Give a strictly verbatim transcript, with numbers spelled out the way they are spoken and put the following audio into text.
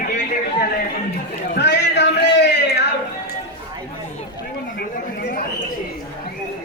Sahil Damle out.